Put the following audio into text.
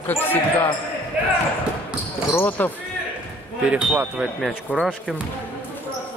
Как всегда, Кротов перехватывает мяч Курашкин.